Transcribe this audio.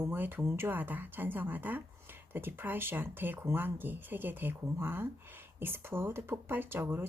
뭐뭐에 동조하다, 찬성하다. The Depression, 대공황기, 세계 대공황. Explode, 폭발적으로.